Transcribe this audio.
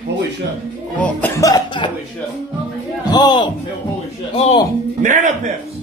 Holy shit. Oh. Holy shit. Oh. Holy shit. Oh. Nana pips.